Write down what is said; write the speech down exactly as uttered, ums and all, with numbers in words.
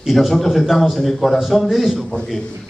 Y nosotros estamos en el corazón de eso, porque